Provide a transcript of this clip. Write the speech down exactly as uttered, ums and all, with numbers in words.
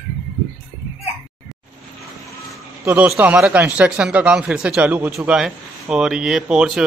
तो दोस्तों हमारा कंस्ट्रक्शन का काम फिर से चालू हो चुका है और ये पोर्च।